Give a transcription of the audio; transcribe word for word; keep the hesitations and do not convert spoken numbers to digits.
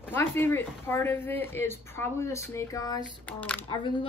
My favorite part of it is probably the snake eyes. Um, I really